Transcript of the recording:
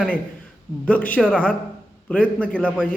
दक्ष राहत प्रयत्न केला पाहिजे.